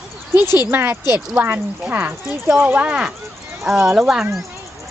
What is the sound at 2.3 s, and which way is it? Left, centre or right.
Speech, centre.